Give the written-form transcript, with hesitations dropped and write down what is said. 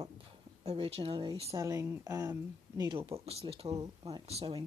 Originally selling needle books, little like sewing.